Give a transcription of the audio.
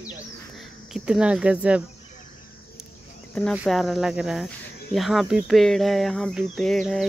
कितना गजब, कितना प्यारा लग रहा है। यहाँ भी पेड़ है, यहाँ भी पेड़ है।